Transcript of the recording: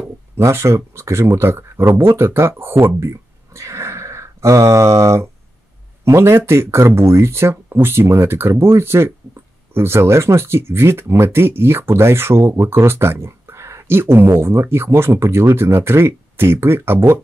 Наша, скажімо так, робота та хобі. Монети карбуються, усі монети карбуються в залежності від мети їх подальшого використання. І умовно їх можна поділити на три типи або